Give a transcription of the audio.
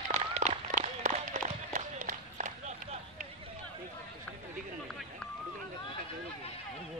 වැඩි කරන්න. අඩු කරන්න එකක් ගැහුවා කියලා.